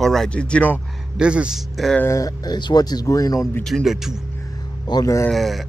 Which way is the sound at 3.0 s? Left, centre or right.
Left.